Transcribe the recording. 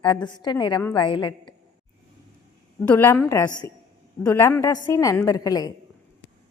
அதிர்ஷ்ட நிறம் வயலட். துலாம் ராசி. துலாம் ராசி நண்பர்களே.